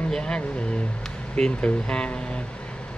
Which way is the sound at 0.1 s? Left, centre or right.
Centre.